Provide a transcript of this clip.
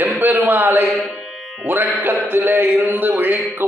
எம்பெருமாளை உறக்கத்திலே இருந்து விழிக்கும்.